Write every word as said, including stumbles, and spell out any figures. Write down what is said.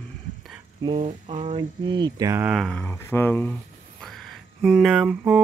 Mô A Di Đà Phật. Nam mô.